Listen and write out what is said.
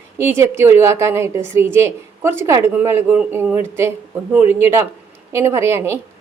ഈ ജപ്തി ഒഴിവാക്കാനായിട്ട്. ശ്രീജെ, കുറച്ച് കടുകും മിളകും ഇങ്ങെടുത്ത് ഒന്ന് ഒഴിഞ്ഞിടാം എന്ന് പറയാണേ.